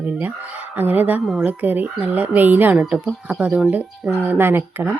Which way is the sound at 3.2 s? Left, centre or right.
Centre.